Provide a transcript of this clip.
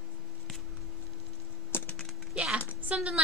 Yeah, something like